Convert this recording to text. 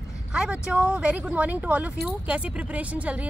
हाय बच्चों, very good morning to all of you. कैसी preparation चल रही है?